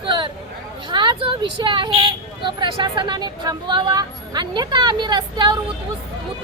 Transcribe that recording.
हा जो विषय आहे तो प्रशासनाने थांबवावा, अन्यथा आम्ही रस्त्यावर.